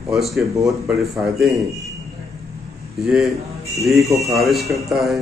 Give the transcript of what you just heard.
और इसके बहुत बड़े फ़ायदे हैं। ये रीह को खारिज करता है।